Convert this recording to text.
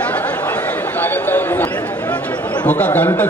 ఒక గంట.